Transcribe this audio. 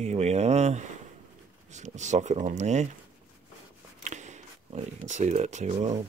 Here we are. Just got a socket on there. Well, you can see that too well,